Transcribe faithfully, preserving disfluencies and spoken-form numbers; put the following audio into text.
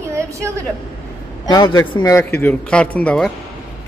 Yine bir şey alırım. Ne alacaksın merak ediyorum. Kartın da var.